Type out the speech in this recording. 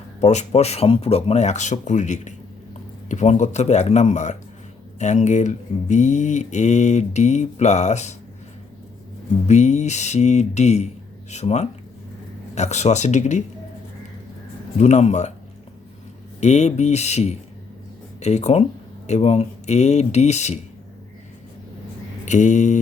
পরস্পর সম্পূরক, মানে 120 ডিগ্রি। কি প্রমাণ করতে হবে? এক number, angle BAD plus BCD সমান 180 degree. দু নাম্বার, ABC এই কোণ এবং ADC।